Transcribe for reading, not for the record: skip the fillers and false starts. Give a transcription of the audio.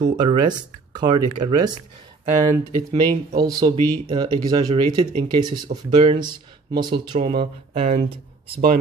To arrest, cardiac arrest, and it may also be exaggerated in cases of burns, muscle trauma, and spinal.